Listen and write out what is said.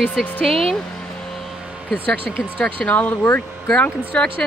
316, construction, construction, all of the word, ground construction.